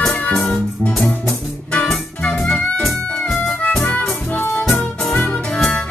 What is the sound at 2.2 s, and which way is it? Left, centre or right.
Music, left.